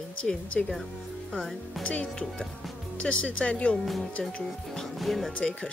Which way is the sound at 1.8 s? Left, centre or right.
Left.